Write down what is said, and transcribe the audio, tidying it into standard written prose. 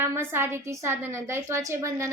राम साधिती साधन. दैत्वाचे बंधन.